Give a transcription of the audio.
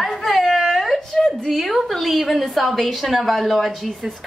Bitch, do you believe in the salvation of our Lord Jesus